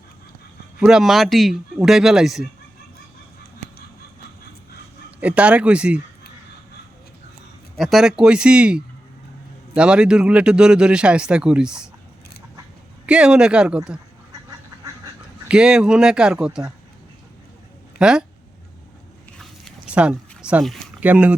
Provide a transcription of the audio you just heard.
পুরা মাটি উঠাই ফেলাইছে। এ তারে কইছি, এ তারে কইছি যে আমার ইঁদুরগুলো একটু ধরে ধরে সায়স্তা করিস। কে হুনে কার কথা, কে হুনে কার কথা? হ্যাঁ, সান সান কেমনে।